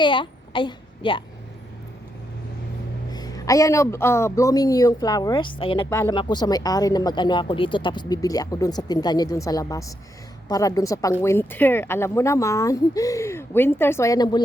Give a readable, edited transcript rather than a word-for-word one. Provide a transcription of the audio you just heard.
Ay, yeah. Ayan, oh, blooming yung flowers. Ayan, nagpaalam ako sa may-ari na mag-ano ako dito tapos bibili ako doon sa tinda niya doon sa labas. Para doon sa pang-winter. Alam mo naman, winter. So ayan ang